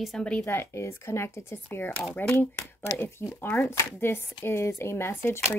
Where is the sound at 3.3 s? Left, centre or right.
Left.